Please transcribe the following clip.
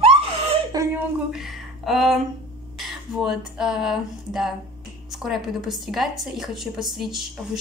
Я не могу. Вот, да. Скоро я пойду подстригаться и хочу подстричь.